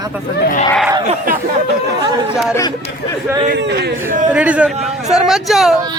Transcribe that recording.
Ready sir, sir मत जाओ.